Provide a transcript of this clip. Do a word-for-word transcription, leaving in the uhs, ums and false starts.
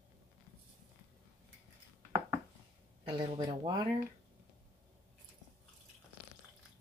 A little bit of water.